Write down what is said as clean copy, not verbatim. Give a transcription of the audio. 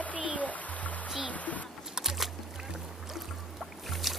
Jeep.